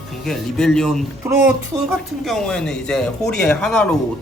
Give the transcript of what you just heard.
게 리벨리온 프로 2 같은 경우에는 이제 홀이 하나로.